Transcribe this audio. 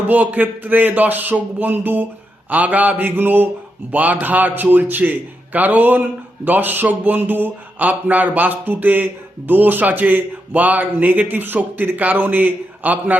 সর্বক্ষেত্রে দর্শক বন্ধু আগা বিঘ্ন বাধা চলছে। কারণ দর্শক বন্ধু, আপনার বাস্তুতে দোষ আছে বা নেগেটিভ শক্তির কারণে আপনার।